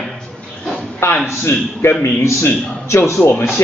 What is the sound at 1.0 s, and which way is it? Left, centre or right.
Speech, left.